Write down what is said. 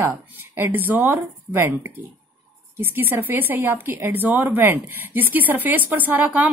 Adsorbent की। किसकी surface है ये आपकी? एड्सॉर्बेंट, जिसकी सरफेस पर सारा काम।